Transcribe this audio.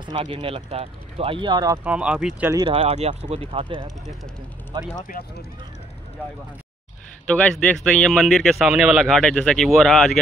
गिरने लगता है। तो आइए, और काम अभी चल ही रहा है, आगे आप सबको दिखाते हैं, तो देख सकते हैं। और यहाँ पे आप सबको तो गाइस देख सकते हैं ये मंदिर के सामने वाला घाट है, जैसा कि वो रहा आज।